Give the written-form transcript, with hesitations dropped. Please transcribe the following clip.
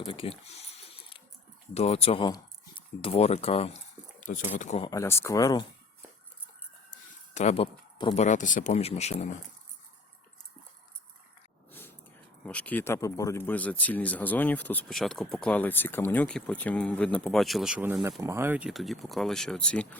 Таки до цього дворика, до цього такого аля скверу треба пробиратися поміж машинами. Важкі етапи боротьби за цільність газонів. Тут спочатку поклали ці каменюки, потім, видно, побачили, що вони не допомагають, і тоді поклали ще оці.